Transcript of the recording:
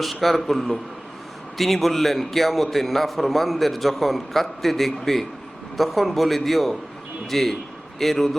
তিরস্কার করল। তিনি বললেন, কেয়ামতে নাফরমানদের যখন কাঁদতে দেখবে তখন বলে দিও যে এ রোদন।